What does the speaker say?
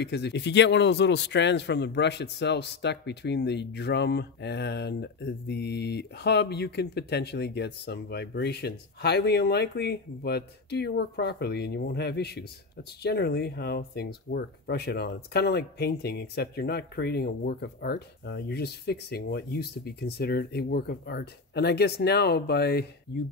Because if you get one of those little strands from the brush itself stuck between the drum and the hub, you can potentially get some vibrations. Highly unlikely, but do your work properly and you won't have issues. That's generally how things work. Brush it on. It's kind of like painting, except you're not creating a work of art. You're just fixing what used to be considered a work of art. And I guess now by you